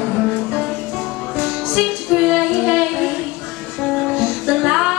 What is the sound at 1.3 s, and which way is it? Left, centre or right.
Music, centre.